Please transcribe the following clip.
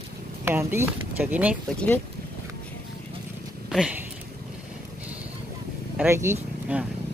Ganti jokine bocil. Lagi. Nah.